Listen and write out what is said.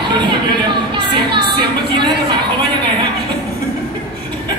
เดี๋ยวเดี๋ยวเสียงเมื่อกี้น่าจะหมายความว่ายังไงฮะ